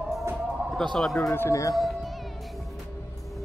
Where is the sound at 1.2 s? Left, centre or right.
Left.